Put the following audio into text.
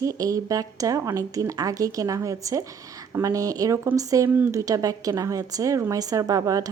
এই ব্যাগটা অনেক দিন আগে কেনা হয়েছে, মানে এরকম সেম দুইটা ব্যাগ কেনা হয়েছে। রুমাইসার বাবা।